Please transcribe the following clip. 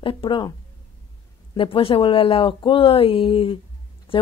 Es pro. Después se vuelve al lado oscuro y se